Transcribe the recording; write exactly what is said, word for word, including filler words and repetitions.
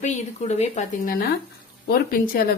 இப்போ இது கூடவே பார்த்தீங்கன்னா ஒரு பிஞ்சு அளவு.